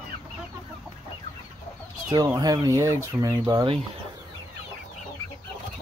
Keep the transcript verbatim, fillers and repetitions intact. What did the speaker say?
Still don't have any eggs from anybody.